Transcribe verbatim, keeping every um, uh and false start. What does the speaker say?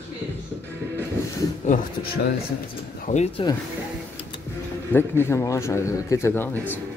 Ach du Scheiße, also heute? Leck mich am Arsch, Alter, da geht ja gar nichts.